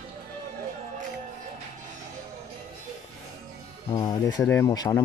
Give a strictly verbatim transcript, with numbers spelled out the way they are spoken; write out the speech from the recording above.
À, đê xê đê một sáu năm.